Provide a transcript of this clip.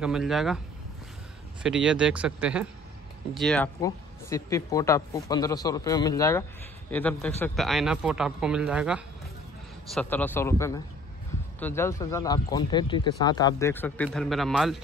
का मिल जाएगा। फिर ये देख सकते हैं, ये आपको सिप्पी पोट आपको 1500 रुपये में मिल जाएगा। इधर देख सकते हैं आईना पोट आपको मिल जाएगा 1700 रुपये में। तो जल्द से जल्द आप क्वान्टिटी के साथ आप देख सकते हैं इधर मेरा माल।